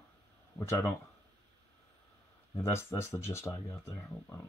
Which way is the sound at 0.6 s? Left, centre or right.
Left.